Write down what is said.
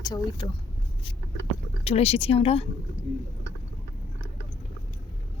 আচ্ছা, ওই তো চলে এসেছি আমরা।